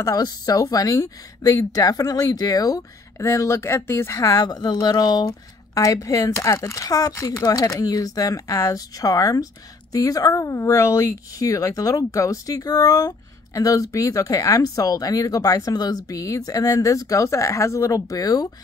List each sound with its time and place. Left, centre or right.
0.0 s speech: left
3.2 s speech: left
5.8 s speech: left
7.2 s speech: left
7.4 s speech: left